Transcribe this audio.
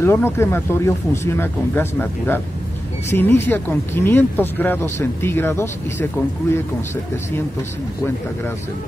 El horno crematorio funciona con gas natural. Se inicia con 500 grados centígrados y se concluye con 750 grados centígrados.